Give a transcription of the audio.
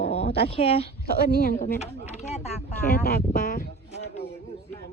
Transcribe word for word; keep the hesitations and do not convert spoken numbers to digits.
ตาแค่เขาเอิ้นนี่ยังก็แม่ แค่ตากปลา แค่ตากปลา